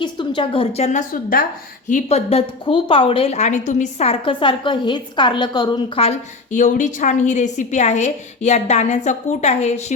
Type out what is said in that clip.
तुमच्या घरच्यांना सुद्धा ही पद्धत खूप आवडेल आणि तुम्ही सारखं सारखं हेच कारलं करून खाल, एवढी छान ही रेसिपी आहे. यात दाण्याचा कूट आहे.